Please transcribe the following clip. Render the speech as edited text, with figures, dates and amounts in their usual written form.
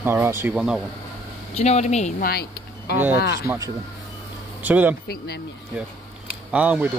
Alright, so you want that one? Do you know what I mean? Like, yeah, just match it then. Two of them. I think them, yeah. Yeah. And we're done.